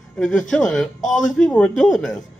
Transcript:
And they're just chilling. And all these people were doing this.